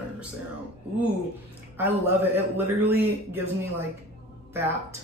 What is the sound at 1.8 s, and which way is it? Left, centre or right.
A man's voice, centre.